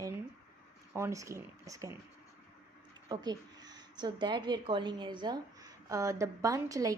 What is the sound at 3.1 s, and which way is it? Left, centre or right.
Speech, centre.